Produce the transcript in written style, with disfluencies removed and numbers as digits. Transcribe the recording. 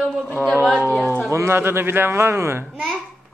Mobilde vardı ya. Oo, bunun adını bilen var mı? Ne?